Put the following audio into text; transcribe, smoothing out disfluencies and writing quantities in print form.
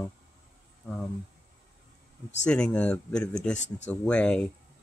I'm sitting a bit of a distance away.